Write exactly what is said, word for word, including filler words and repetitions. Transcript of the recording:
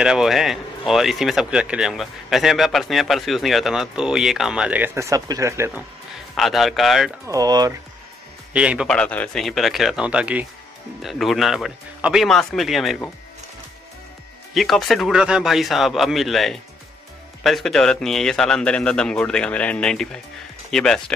मेरा वो है और इसी में सब कुछ रख के ले जाऊँगा। वैसे मैं पर्स में पर्स यूज़ नहीं करता ना, तो ये काम आ जाएगा, इसमें सब कुछ रख लेता हूँ, आधार कार्ड और ये यहीं पे पड़ा था, वैसे यहीं पे रखे रहता हूँ ताकि ढूंढना ना पड़े। अब ये मास्क मिल गया मेरे को, ये कब से ढूंढ रहा था मैं भाई साहब, अब मिल रहा है, पर इसको ज़रूरत नहीं है, ये साला अंदर अंदर दम घोट देगा मेरा। N ninety five ये बेस्ट है।